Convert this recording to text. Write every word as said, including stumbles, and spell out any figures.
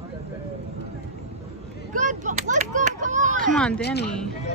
Good, let's go, come on. Come on, Danny.